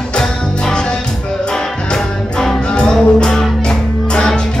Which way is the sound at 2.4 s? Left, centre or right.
Centre.